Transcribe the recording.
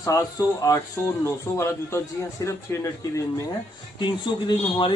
700, 800, 900 वाला जूता जी हाँ सिर्फ 300 की रेंज में है। 300 की रेंज में हमारे।